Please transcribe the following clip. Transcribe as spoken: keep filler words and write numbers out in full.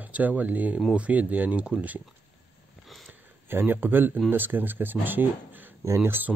المحتوى اللي مفيد يعني كل شيء. يعني قبل الناس كانت كتمشي يعني خصهم.